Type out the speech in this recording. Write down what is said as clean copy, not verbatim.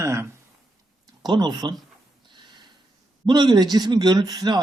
Konulsun. Buna göre cismin görüntüsüne